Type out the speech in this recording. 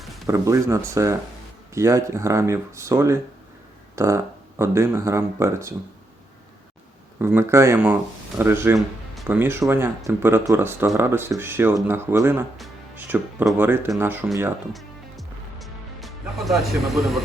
Приблизно це 5 грамів солі та 1 грам перцю. Вмикаємо режим помішування, температура 100 градусів, ще одна хвилина, щоб проварити нашу м'яту. Для подачі ми будемо